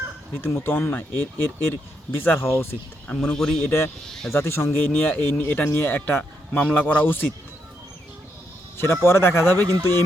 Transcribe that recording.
রীতিমতো অন্যায়। এর এর এর বিচার হওয়া উচিত। আমি মনে করি এটা জাতিসংঘে এটা নিয়ে একটা মামলা করা উচিত, সেটা পরে দেখা যাবে, কিন্তু এই।